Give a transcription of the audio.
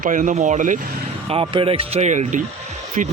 11 model ആപ്പയുടെ extra LD.